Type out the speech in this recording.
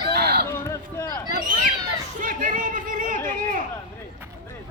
Що ти робиш, ворота? Андрій, Андрій.